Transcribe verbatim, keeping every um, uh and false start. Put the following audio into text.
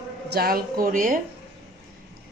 জাল করে।